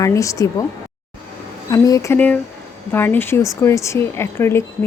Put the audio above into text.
Varnish দিব। আমি এখানে বার্নিশ ইউজ করেছি অ্যাক্রিলিক।